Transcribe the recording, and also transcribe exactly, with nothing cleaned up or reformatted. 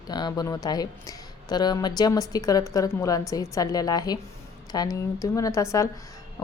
बनवत आहे. तर मज्जा मस्ती करत करत मुलांचं हे चाललेलं आहे. आणि तुम्ही म्हणत असाल.